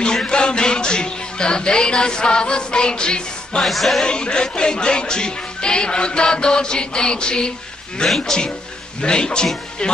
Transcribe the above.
Nunca mente, Também não escova os dentes. Mas é independente. Tem muita dor de dente. Mente, mente.